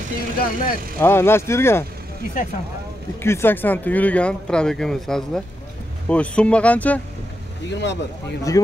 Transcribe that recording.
Yurgan. Ha, nechta yurgan? 280. 280 ta yurgan пробег imiz, azizlar. Xo'sh, summa qancha? 21.